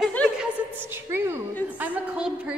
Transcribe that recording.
Because it's true. I'm a cold person.